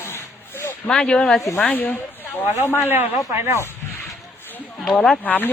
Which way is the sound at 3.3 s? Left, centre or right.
Right.